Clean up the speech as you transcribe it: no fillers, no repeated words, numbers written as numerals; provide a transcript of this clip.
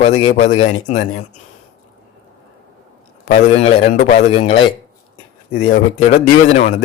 പാതുകേ പാതുകാനി എന്ന് തന്നെയാണ്. പാതുകങ്ങളെ, രണ്ട് പാതുകങ്ങളെ, ദ്വിതീയ വിഭക്തിയുടെ ദ്വിവചനമാണ്.